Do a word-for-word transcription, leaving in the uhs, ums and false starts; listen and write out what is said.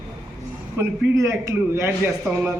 కొన్ని PD యాక్ట్లు add చేస్తూ ఉన్నారు.